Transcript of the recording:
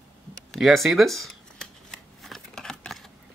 You guys see this?